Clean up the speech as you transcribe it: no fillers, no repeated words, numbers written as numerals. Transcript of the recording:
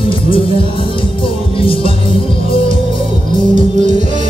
We gaan de ponies bij.